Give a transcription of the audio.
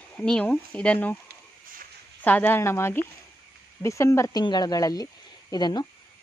ನೀವು ಇದನ್ನು ಸಾಧಾರಣವಾಗಿ ಡಿಸೆಂಬರ್ ತಿಂಗಳುಗಳಲ್ಲಿ ಇದನ್ನು.